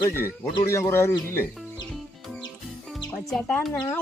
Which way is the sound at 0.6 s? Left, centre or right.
Left.